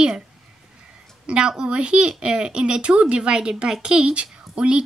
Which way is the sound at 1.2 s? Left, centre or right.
Right.